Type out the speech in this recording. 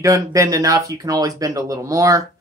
You don't bend enough, you can always bend a little more.